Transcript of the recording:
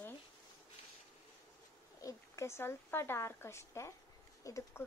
ಇದಕ್ಕೆ ಸ್ವಲ್ಪ ಡಾರ್ಕ್ ಅಷ್ಟೇ, ಇದಕ್ಕೂ.